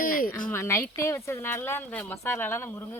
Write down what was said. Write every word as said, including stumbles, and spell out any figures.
ஆமா, நைட்டே வச்சதுனால அந்த மசாலாலாம் அந்த முருங்கை.